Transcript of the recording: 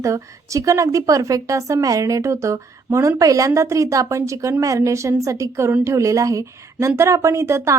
Chicken अगदी perfect असं marinate होतं, म्हणून पहिल्यांदा तर इथं आपण चिकन मॅरिनेशनसाठी करून ठेवलेलं आहे. नंतर आपण इथं.